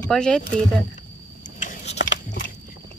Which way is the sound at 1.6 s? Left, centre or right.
Left.